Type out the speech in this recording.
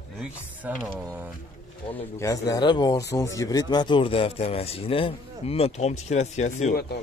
Lyuks salon. Gazlari bor, Sons gibrid motorda avtomashina. Umuman tomchi kraskasi yo'q.